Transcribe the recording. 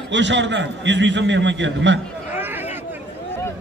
O'shardan 100 ming so'm mehmon keldi. Ma.